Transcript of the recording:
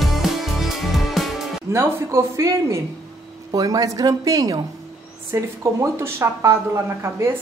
Não ficou firme? Põe mais grampinho. Se ele ficou muito chapado lá na cabeça,